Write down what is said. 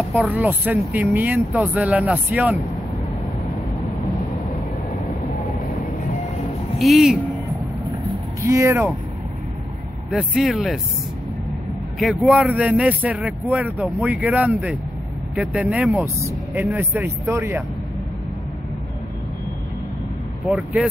Por los sentimientos de la nación. Y quiero decirles que guarden ese recuerdo muy grande que tenemos en nuestra historia, porque